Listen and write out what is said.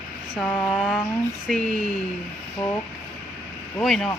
2 4 6 โอ้ยเนาะ